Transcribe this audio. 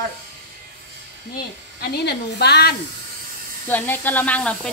นี่ อันนี้น่ะหนูบ้าน ส่วนในกะละมังน่ะเป็